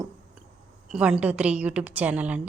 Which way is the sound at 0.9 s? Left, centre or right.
Centre.